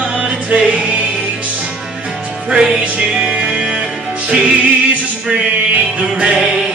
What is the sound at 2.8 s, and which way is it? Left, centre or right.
Music, right.